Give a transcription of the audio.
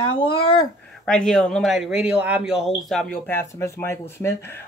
Hour, right here on Illuminati Radio. I'm your host, I'm your pastor, Mr. Michael Smith.